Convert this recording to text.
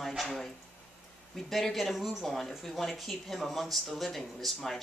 Myjoy. We'd better get a move on if we want to keep him amongst the living, Miss My.